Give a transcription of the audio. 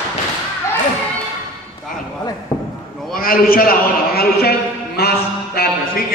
No van a luchar ahora, van a luchar más tarde. Así que